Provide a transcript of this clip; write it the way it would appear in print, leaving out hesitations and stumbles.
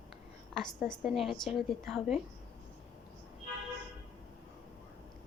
আস্তে আস্তে নেড়ে চেড়ে দিতে হবে।